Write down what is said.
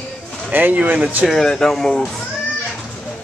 And you in the chair that don't move.